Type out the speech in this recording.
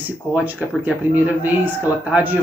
Psicótica, porque é a primeira vez que ela tá de